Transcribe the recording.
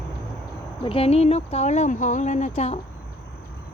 บ่าเดี่ยวนี้นกเก๊าเริ่มฮ้องแล้วนะเจ้า